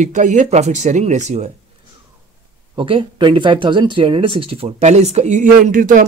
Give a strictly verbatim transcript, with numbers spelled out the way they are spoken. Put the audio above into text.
का ये profit sharing ratio है। Okay, twenty five thousand three hundred sixty four. पहले इसका ये एंट्री तो हम।